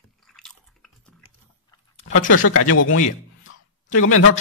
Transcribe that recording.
它确实改进过工艺，这个面条。